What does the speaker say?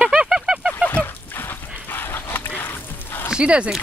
She doesn't